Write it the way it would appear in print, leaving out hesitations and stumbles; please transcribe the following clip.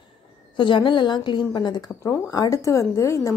so ஜன்னலெல்லாம் clean பண்ணதுக்கப்புறம் அடுத்து வந்து இந்த